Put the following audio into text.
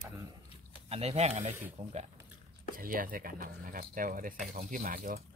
อันใดแพงอันใดถูกผมก็เฉลี่ยใส่กันเอานะครับ แต่ว่าได้ใส่ของพี่หมากอยู่